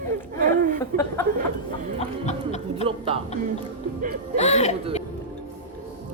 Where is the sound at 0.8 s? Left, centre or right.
Centre.